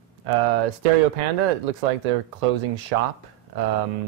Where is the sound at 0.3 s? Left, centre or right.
Right.